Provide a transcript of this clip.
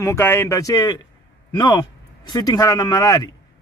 Mukaenda che no, sitinkhala na malali.